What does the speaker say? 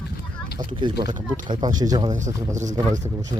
A tu kiedyś była taka budka i pan siedział, ale niestety chyba zrezygnowali z tego, bo się nie